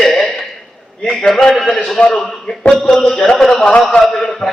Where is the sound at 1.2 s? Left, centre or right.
Centre.